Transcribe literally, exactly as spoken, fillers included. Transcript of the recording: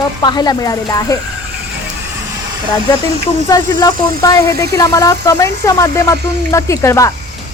पाहायला मिळालेला आहे. राज्यातील तुमचा जिल्हा कोणता आहे हे देखील आम्हाला कमेंटच्या माध्यमातून नक्की कळवा.